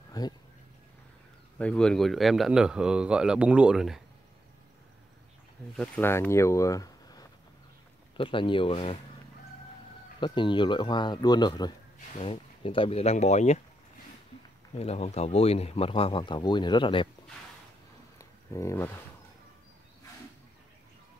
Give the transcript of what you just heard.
Đấy. Đây, vườn của em đã nở gọi là bung lụa rồi này. Rất là nhiều loại hoa đua nở rồi. Đấy, hiện tại bây giờ đang bói nhé. Đây là hoàng thảo vôi này, mặt hoa hoàng thảo vôi này rất là đẹp. Đấy, mặt.